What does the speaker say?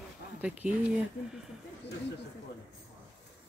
Такие.